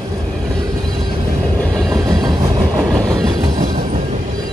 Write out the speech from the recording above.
(no speech)